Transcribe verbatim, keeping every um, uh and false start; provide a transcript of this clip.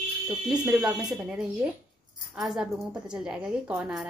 तो प्लीज़ मेरे ब्लॉग में से बने रहिए, आज आप लोगों को पता चल जाएगा कि कौन आ रहा है।